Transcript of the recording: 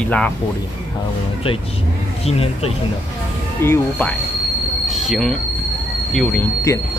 拉货链，还有我们今天最新的1500型150电。